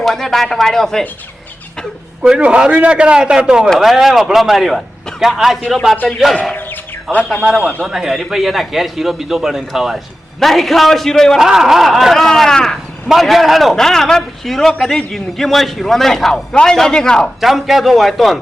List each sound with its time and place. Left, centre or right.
0.0 s a man's voice: centre
2.4 s a man's voice: centre
3.8 s a man's voice: centre
6.5 s a sound: left
7.4 s a man's voice: centre
11.3 s a man's voice: centre
17.4 s a man's voice: centre